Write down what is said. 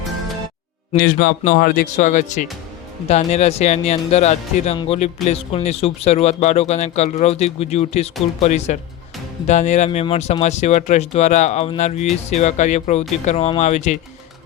ન્યૂઝમાં આપનું હાર્દિક સ્વાગત છે. ધાનેરા શહેરની અંદર આજથી રંગોલી પ્લે સ્કૂલની શુભ શરૂઆત. બાળકોના કલરવથી ગુંજી ઉઠી સ્કૂલ પરિસર. ધાનેરા મેમણ સમાજ સેવા ટ્રસ્ટ દ્વારા આવનાર વિવિધ સેવા કાર્ય પ્રવૃત્તિ કરવામાં આવે છે.